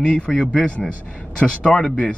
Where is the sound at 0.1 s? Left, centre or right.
Centre.